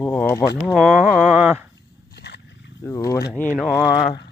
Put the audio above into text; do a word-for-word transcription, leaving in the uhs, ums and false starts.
บ่นอ อยู่ไหนนอ